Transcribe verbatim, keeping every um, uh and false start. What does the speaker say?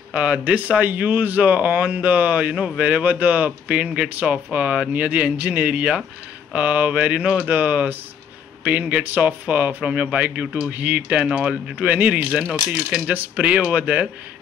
Uh, this I use uh, on the, you know, wherever the paint gets off, uh, near the engine area, uh, where you know the paint gets off uh, from your bike due to heat and all, due to any reason. Okay, you can just spray over there.